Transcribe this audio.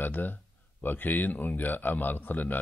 Va keyin unga amal qilinadi.